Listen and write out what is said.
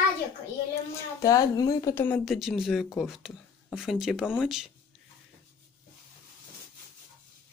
Да, мы потом отдадим Зое кофту. Афон, тебе помочь?